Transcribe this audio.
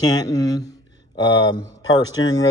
Canton power steering.